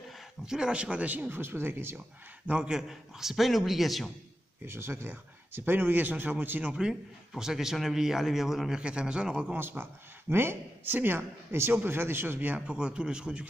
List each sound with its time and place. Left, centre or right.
0.5 s speech: centre
1.3 s speech: right
2.6 s a man's voice: centre
4.6 s speech: right
5.1 s speech: right
6.7 s a man's voice: centre
8.7 s speech: centre
9.6 s speech: right
12.5 s a man's voice: centre